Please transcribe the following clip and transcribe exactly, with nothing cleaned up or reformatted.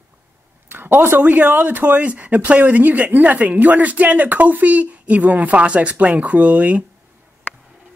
Also, we get all the toys to play with and you get nothing. You understand that, Kofi? Evil Mufasa explained cruelly.